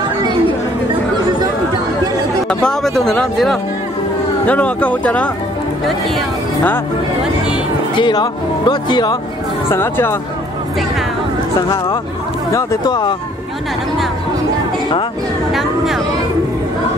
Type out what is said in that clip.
Bao bên tuần làm gì đâu? Nhớ rồi có hỗ trợ đó. Hả? Chi đó? Đua chi đó? Sẵn áo chưa? Sẵn hạ đó? Nhớ từ tua hả? Hả?